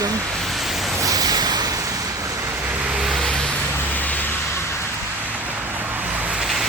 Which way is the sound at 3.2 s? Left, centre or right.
Centre.